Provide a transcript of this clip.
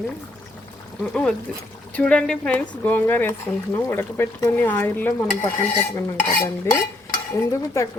వద్దు. చూడండి ఫ్రెండ్స్, గోంగూర వేసుకుంటున్నాం. ఉడకపెట్టుకుని ఆయిల్లో మనం పక్కన పెట్టుకున్నాం కదండి. ఎందుకు తక్కువ.